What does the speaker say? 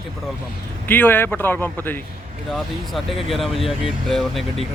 ایہہ پٹرول پمپ۔ کی ہویا ایہہ پٹرول پمپ تے جی؟ ایہہ رات ہی 11:30 وجے آ کے ڈرائیور نے گڈی۔